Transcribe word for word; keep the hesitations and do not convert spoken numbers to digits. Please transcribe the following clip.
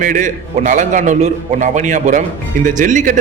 ஒன்னு அலங்காநல்லூர், ஒன்னு அவனியாபுரம். இந்த ஜல்லிக்கட்டு.